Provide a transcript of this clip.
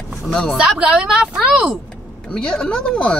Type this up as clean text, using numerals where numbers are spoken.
Another one. Stop grabbing my fruit. Let me get another one.